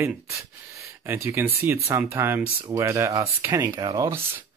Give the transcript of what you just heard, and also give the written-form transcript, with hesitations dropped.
And you can see it sometimes where there are scanning errors.